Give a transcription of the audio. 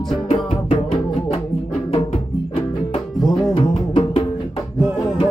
Tomorrow. Whoa, whoa.